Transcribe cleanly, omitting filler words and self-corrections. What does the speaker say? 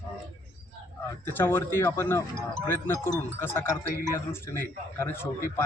त्याच्यावरती आपण प्रयत्न करून कसा करता येईल या दृष्टीने, कारण शेवटी.